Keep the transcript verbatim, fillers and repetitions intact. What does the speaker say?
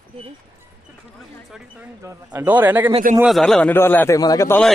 डर होइन कि मेरो चाहिँ मुवा झर्ला भन्ने डर लागेको थियो मलाई क्या तल।